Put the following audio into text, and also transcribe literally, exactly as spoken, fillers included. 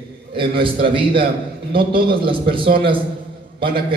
En nuestra vida, no todas las personas van a querer.